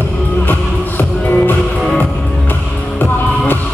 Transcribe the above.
(no speech)